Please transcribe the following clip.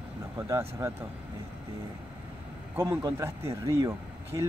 Nos contaba hace rato, ¿cómo encontraste Río? ¿Qué es